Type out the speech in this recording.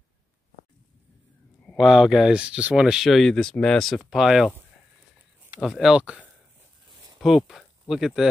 Wow, guys, just want to show you this massive pile of elk poop. Look at that.